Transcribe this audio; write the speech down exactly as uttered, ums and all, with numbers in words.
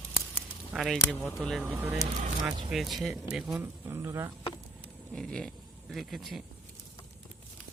আর এই যে বোতলের ভিতরে মাছ পেয়েছে, দেখুন বন্ধুরা, এই যে রেখেছে।